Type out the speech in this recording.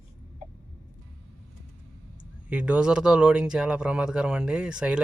ఈ డోజర్తో లోడింగ్ చాలా ప్రమాదకరం అండి.